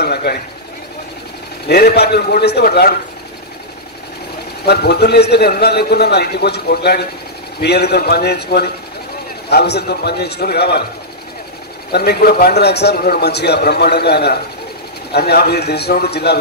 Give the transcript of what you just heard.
నా కాడికి. వేరే పార్టీని ఓటేస్తే వాడు రాడు. మరి పొద్దున్న లేస్తే నేను ఉన్నా లేకున్నా నా ఇంటికి వచ్చి కొట్లాడి పిఎల్తో పని చేయించుకొని ఆఫీసర్తో పని చేయించుకొని కావాలి. మరి మీకు కూడా పాండునాయక్ సార్ ఉన్నాడు మంచిగా బ్రహ్మాండంగా, ఆయన అన్ని ఆఫీసులు తెలిసినోడు, జిల్లా.